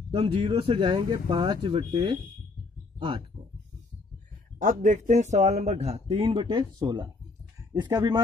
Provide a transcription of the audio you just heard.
तो हम 0 से जाएंगे 5/8 को। अब देखते हैं सवाल नंबर घा 3/16, इसका भी मान।